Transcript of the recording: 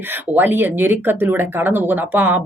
വലിയ ഞെരുക്കത്തിലൂടെ കടന്നു പോകുന്നത്. അപ്പൊ ആ